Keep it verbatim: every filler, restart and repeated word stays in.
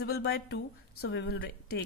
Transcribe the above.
Divisible by two, so we will take.